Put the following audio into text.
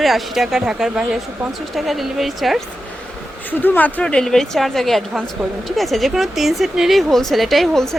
80 টাকা, ঢাকার বাইরে 150 টাকা ডেলিভারি চার্জ। শুধুমাত্র ডেলিভারি চার্জ আগে অ্যাডভান্স করবেন, ঠিক আছে? যে কোনো 3 সেট নিলেই হোলসেল, এটাই হোলসেল।